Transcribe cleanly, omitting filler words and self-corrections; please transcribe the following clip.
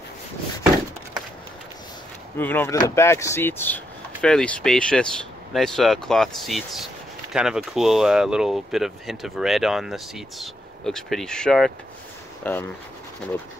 Moving over to the back seats, fairly spacious, nice cloth seats. Kind of a cool little bit of hint of red on the seats. Looks pretty sharp. Little